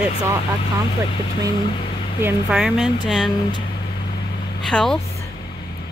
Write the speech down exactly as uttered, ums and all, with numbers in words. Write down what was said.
It's all a conflict between the environment and health.